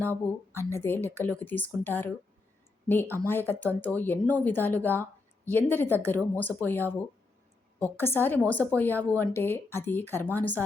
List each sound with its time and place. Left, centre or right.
0.0 s speech: centre